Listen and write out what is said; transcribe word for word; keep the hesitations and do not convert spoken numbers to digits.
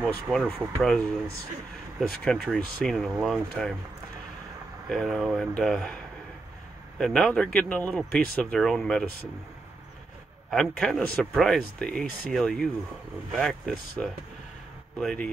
Most wonderful presidents this country's seen in a long time, you know, and uh, and now they're getting a little piece of their own medicine. I'm kind of surprised the A C L U backed this uh, lady.